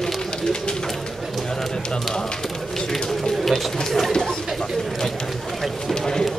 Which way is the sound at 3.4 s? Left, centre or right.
Centre.